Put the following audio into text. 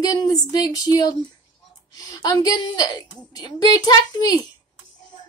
Getting this big shield. I'm getting... Protect me!